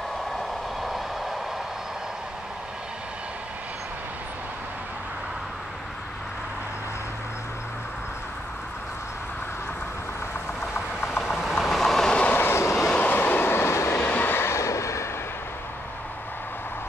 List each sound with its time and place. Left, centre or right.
0.7 s vehicle: centre
10.7 s vehicle: left
11.2 s vehicle: centre
11.6 s train: centre
12.1 s train: centre
12.4 s vehicle: left
12.7 s train: centre
13.1 s train: left
13.9 s train: left